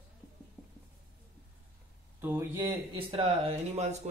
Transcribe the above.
तो ये इस तरह एनिमल्स को।